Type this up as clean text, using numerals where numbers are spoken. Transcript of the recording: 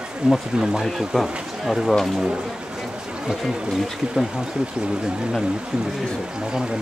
お祭りの前とか、あれはもう、町の人に道切ったに反するってことでみんなに言ってるんですけど、なかなか。